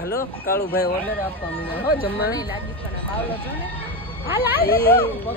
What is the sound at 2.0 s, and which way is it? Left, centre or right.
Speech, left.